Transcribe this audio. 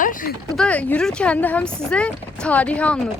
Burada yürürken de hem size tarihi anlatayım.